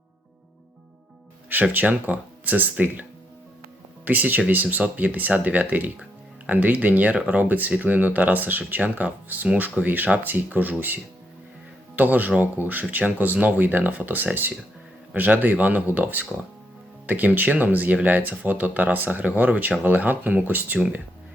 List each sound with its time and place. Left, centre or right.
1.7 s speech: right